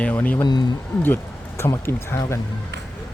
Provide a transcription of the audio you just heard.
วันนี้มันหยุดเข้ามากินข้าวกัน